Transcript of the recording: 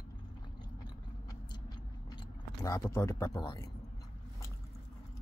I prefer the pepperoni.